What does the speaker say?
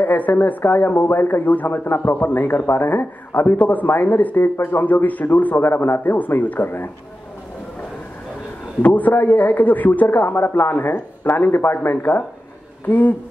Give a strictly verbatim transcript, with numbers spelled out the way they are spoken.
S M S का या mobile का यूज हम इतना प्रॉपर नहीं कर पा रहे हैं। अभी तो बस माइनर स्टेज पर जो हम जो भी शेड्यूल्स वगैरह बनाते हैं उसमें यूज कर रहे हैं। दूसरा ये है कि जो फ्यूचर का हमारा प्लान है प्लानिंग डिपार्टमेंट का, कि।